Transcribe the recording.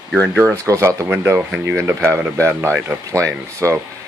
Your endurance goes out the window and you end up having a bad night of playing. So